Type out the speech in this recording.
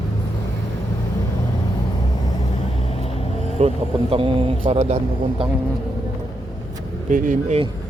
Doon, papuntang paradahan, papuntang PMA.